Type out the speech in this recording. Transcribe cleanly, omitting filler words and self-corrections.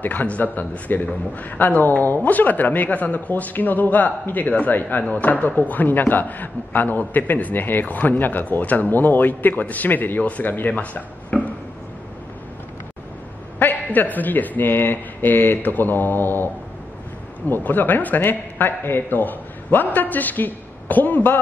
って感じだったんですけれども、もしよかったらメーカーさんの公式の動画見てください。ちゃんとここになんか、てっぺんですね、ここになんかこう、ちゃんと物を置いて、こうやって閉めてる様子が見れました。はい、じゃあ次ですね。この、もうこれでわかりますかね。はい、ワンタッチ式コンバ